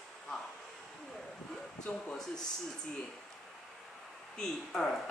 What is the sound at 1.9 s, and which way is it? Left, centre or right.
Speech, centre.